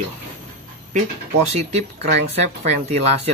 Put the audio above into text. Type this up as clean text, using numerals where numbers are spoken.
Positif crankshaft ventilation.